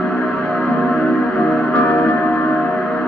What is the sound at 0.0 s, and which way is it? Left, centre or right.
Music, centre.